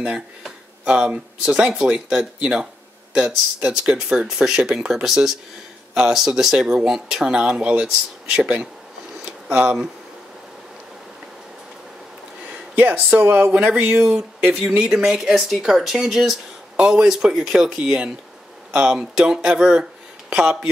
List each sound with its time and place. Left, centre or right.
0.0 s speech: centre
9.2 s a sound: right
12.7 s speech: right; by 20.5 s centre